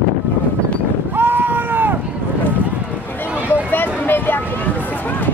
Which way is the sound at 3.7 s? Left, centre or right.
Left.